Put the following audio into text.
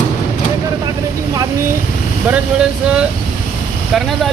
Breaker टाकण्याची मागणी बऱ्याच वेळेस करण्यात आली.